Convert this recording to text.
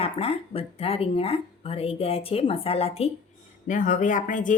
આપણા બધા રીંગણા ભરાઈ ગયા છે મસાલાથી. ને હવે આપણે જે